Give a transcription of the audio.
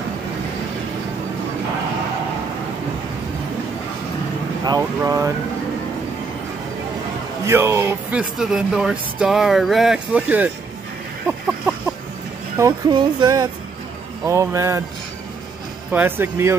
Outrun. Yo, Fist of the North Star, Rex, look at it. How cool is that? Oh man. Classic Neo.